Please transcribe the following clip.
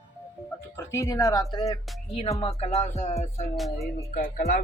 ಮತ್ತು ಪ್ರತಿದಿನ ರಾತ್ರಿ ಈ ನಮ್ಮ ಕಲಾ ಏನು ಕಲಾ.